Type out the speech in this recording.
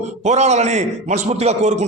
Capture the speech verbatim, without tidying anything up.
పోరాడాలని మనస్ఫూర్తిగా కోరుకుంటున్నాను.